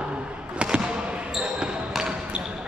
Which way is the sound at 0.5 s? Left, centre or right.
Right.